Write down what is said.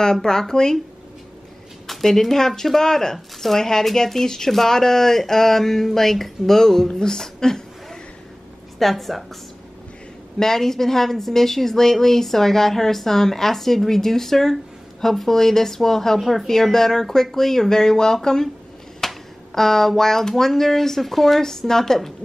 Broccoli. They didn't have ciabatta, so I had to get these ciabatta, like, loaves. That sucks. Maddie's been having some issues lately, so I got her some acid reducer. Hopefully this will help her feel better quickly. You're very welcome. Wild Wonders, of course. Not that